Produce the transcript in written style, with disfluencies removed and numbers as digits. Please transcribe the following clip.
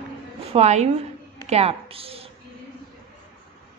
5 caps.